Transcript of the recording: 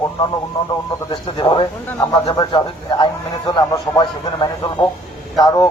অন্যান্য উন্নত দেশে যেভাবে আমরা ট্রাফিক আইন মেনে চলে, আমরা সবাই সেখানে মেনে চলবো। কারো।